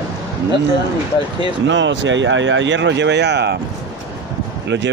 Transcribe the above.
No te dan ni para el chesco. No, si ayer lo llevé ya. Lo llevé.